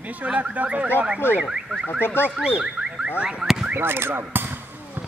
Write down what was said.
Așteptați fluier. Așteptați fluier. Bravo, bravo.